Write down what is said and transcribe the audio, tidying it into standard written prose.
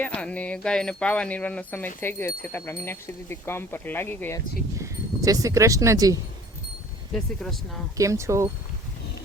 અને ગાયોને પાવા નિર્વાણનો સમય થઈ ગયો છે, તો આપણા મીનાક્ષી દીદી કામ પર લાગી ગયા છે. જય શ્રી કૃષ્ણજી. જય શ્રી કૃષ્ણ. કેમ છો?